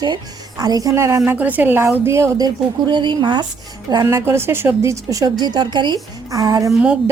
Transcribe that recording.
আর এখানে রান্না করেছে লাউ দিয়ে ওদের পুকুরেরই মাছ রান্না করেছে, সবজি তরকারি আর মুগ।